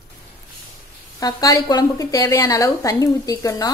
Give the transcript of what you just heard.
தக்காளி குழம்புக்கு தேவையான அளவு தண்ணி ஊற்றிக்கணும்.